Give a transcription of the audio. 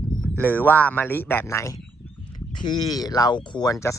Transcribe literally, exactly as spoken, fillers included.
หรือว่ามะลิแบบไหน ที่เราควรจะ